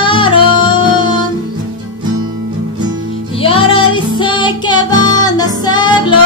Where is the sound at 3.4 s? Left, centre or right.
Centre.